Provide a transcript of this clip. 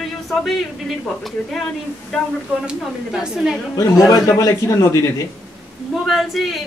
यो सबै डिलिट भएको थियो त्यहाँ, अनि डाउनलोड गर्न पनि नमिल्ने भएको थियो। होइन, मोबाइल तपाईँलाई किन नदिने थिए? मोबाइल चाहिँ।